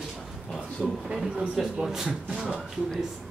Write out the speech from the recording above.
So We just bought 2 days.